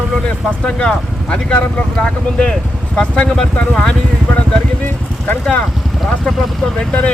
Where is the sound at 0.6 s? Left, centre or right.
Centre.